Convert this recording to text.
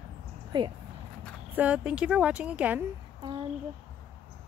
Oh yeah. So thank you for watching again, and.